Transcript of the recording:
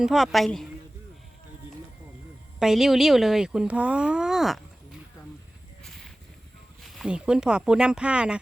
คุณพ่อไป ไปริ้วๆเลย คุณพ่อ นี่คุณพ่อผู้นำผ้านะ